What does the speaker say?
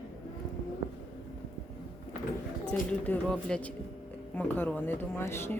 Це люди роблять макарони домашні.